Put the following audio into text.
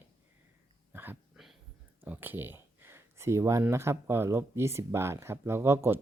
นะครับ โอเค 4 วันนะครับก็ลบ 20 บาทครับ แล้วก็กด